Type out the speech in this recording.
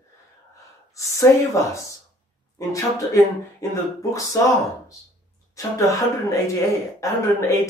Save us. In the book Psalms, chapter 188,